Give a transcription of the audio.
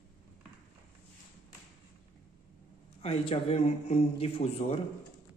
Aici avem un difuzor.